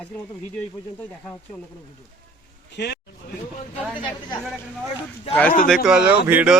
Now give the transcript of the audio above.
আজকের মতো ভিডিও এই পর্যন্তই, দেখা হচ্ছে অন্য কোনো ভিডিও। গাইস, তো দেখতে পাচ্ছ ভিডিও।